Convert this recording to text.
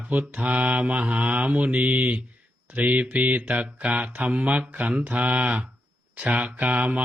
Buddhā mahāmunī tripīṭakadhammakkhandhā. Chakāmā.